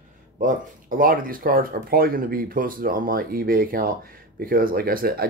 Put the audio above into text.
But a lot of these cards are probably going to be posted on my eBay account because, like I said, I